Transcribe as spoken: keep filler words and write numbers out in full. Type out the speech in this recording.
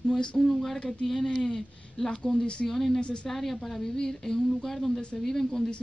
No es un lugar que tiene las condiciones necesarias para vivir, es un lugar donde se vive en condiciones.